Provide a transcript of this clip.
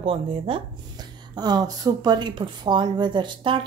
బాగుంది కదా, సూపర్. ఇప్పుడు fall weather start.